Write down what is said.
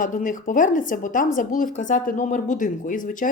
До них повернеться, бо там забули вказати номер будинку, і, звичайно.